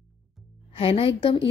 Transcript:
है ना एकदम।